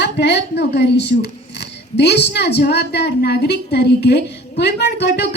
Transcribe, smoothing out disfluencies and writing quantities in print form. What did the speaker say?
પ્રયત્નો કરીશું. દેશના જવાબદાર નાગરિક તરીકે કોઈ પણ કટોકટી.